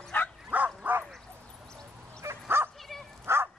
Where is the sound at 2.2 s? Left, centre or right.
Right.